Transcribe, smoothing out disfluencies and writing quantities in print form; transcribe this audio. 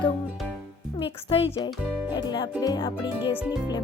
Mix થઈ જાય એટલે આપણે આપણી ગેસની ફ્લેમ.